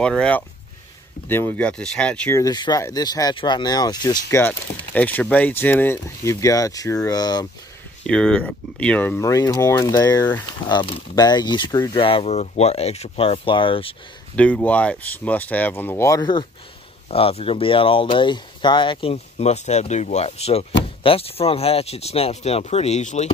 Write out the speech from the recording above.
Water out. Then we've got this hatch here. This hatch right now has just got extra baits in it. You've got your marine horn there, baggy screwdriver, what extra power pliers, dude wipes, must have on the water. If you're going to be out all day kayaking, must have dude wipes. So that's the front hatch. It snaps down pretty easily.